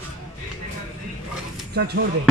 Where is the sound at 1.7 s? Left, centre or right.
Right.